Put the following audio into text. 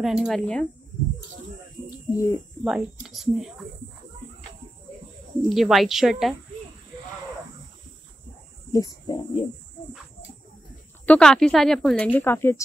रहने वाली है। ये वाइट, इसमें ये वाइट शर्ट है, देख सकते हैं। ये तो काफ़ी सारी आपको मिल जाएंगे, काफ़ी अच्छे।